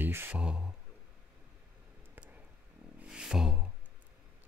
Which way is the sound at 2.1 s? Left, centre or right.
Right.